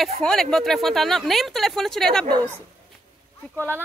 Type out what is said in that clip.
Telefone, que meu telefone tá na... Nem meu telefone eu tirei da bolsa. Ficou lá na